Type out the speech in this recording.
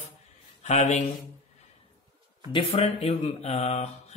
Having different.